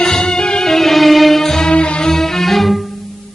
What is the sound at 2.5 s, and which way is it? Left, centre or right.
Music, centre.